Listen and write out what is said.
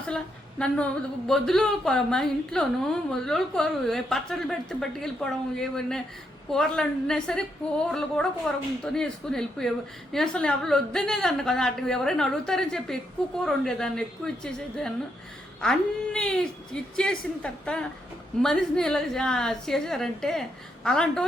అసలు నన్ను బొద్దులు మా ఇంట్లోనూ మొదలు కూర పచ్చళ్ళు పెడితే పట్టుకెళ్ళిపోవడం, ఏమైనా కూరలు వండినా సరే కూరలు కూడా కూరతోనే వేసుకుని వెళ్ళిపోయేవి. నేను అసలు ఎవరు వద్దనేదాన్ని కదా, అటు ఎవరైనా అడుగుతారని చెప్పి ఎక్కువ కూర వండేదాన్ని, ఎక్కువ ఇచ్చేసేదాన్ని. అన్నీ ఇచ్చేసిన తర్వాత మనిషిని ఇలా చేశారంటే అలాంటి.